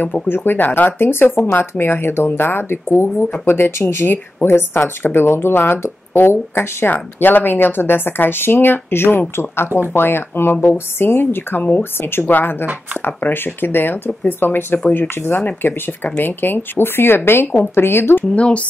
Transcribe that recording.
Um pouco de cuidado. Ela tem o seu formato meio arredondado e curvo para poder atingir o resultado de cabelo ondulado ou cacheado. E ela vem dentro dessa caixinha, junto acompanha uma bolsinha de camurça. A gente guarda a prancha aqui dentro, principalmente depois de utilizar, né? Porque a bicha fica bem quente. O fio é bem comprido, não